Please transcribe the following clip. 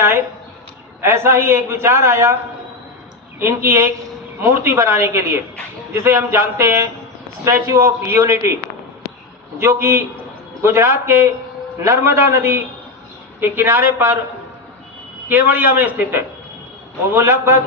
आए। ऐसा ही एक विचार आया इनकी एक मूर्ति बनाने के लिए, जिसे हम जानते हैं statue of unity, जो कि गुजरात के नर्मदा नदी के किनारे पर केवड़िया में स्थित है और वो लगभग।